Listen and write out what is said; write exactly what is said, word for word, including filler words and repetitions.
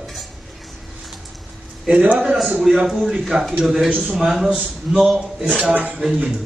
El debate de la seguridad pública y los derechos humanos no está reñido.